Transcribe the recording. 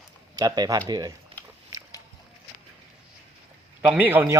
จัดไปผ่านที่เอ่ย ต้องมีข้าวเหนียว